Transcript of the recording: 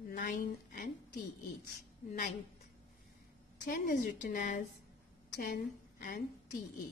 9 and TH, ninth. 10 is written as 10 and TH.